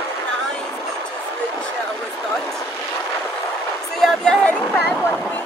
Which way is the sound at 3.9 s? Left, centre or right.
Centre.